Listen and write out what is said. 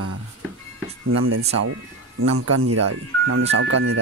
5 đến 6, 5 cân gì đấy, 5 đến 6 cân gì đấy.